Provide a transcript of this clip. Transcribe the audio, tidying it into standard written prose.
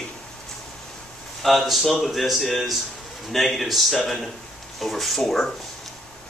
The slope of this is negative 7 over 4.